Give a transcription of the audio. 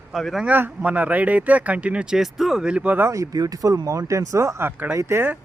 ఆ విధంగా మన రైడ్ అయితే కంటిన్యూ చేస్తూ వెళ్ళిపోదాం. ఈ బ్యూటిఫుల్ మౌంటైన్స్ అక్కడైతే.